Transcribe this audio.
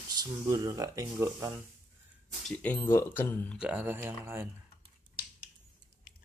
Sembur, enggokkan, dienggokkan ke arah yang lain.